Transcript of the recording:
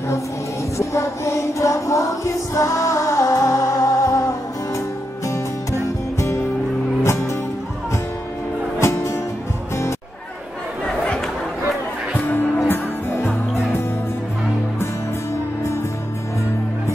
Fica tem pra conquistar.